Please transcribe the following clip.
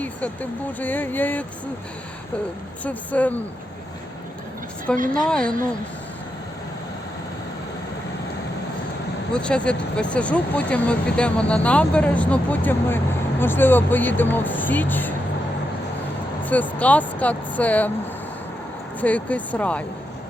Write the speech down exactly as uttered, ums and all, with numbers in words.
Їхати, Боже, я, я як це, це все вспоминаю, ну. От зараз я тут посижу, потім ми підемо на набережну, потім ми, можливо, поїдемо в Січ. Це сказка, це, це якийсь рай.